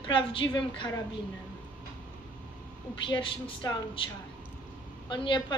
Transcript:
Prawdziwym karabinem. U pierwszym stałem czar. On nie.